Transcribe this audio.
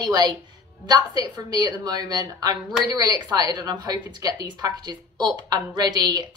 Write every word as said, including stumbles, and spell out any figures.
Anyway, that's it from me at the moment. I'm really, really excited and I'm hoping to get these packages up and ready.